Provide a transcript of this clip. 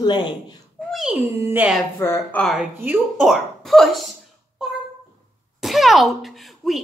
Play. We never argue or push or pout. We